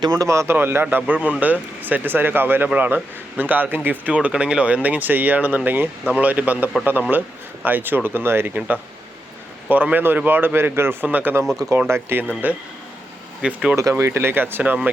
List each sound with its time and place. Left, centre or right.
0.0 s speech: right
0.3 s speech: right
0.5 s speech: right
12.4 s speech: right
14.0 s speech: right